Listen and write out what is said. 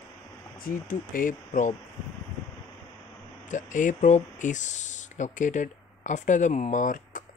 G to A probe. The A probe is located after the mark.